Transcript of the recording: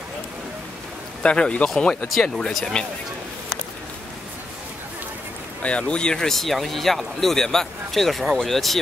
但是有一个宏伟的建筑在前面。哎呀，如今是夕阳西下了，6点半，这个时候我觉得气。